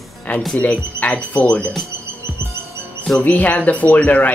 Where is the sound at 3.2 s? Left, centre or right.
Left.